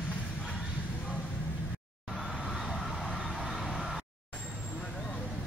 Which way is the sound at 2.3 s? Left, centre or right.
Centre.